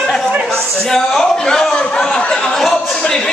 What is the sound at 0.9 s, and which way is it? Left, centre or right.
A man's voice, centre.